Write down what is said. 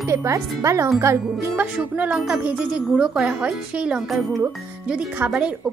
papers বা লঙ্কার গুঁড়ো কিংবা শুকনো লঙ্কা ভেজে যে গুঁড়ো করা হয় সেই লঙ্কার গুঁড়ো যদি খাবারের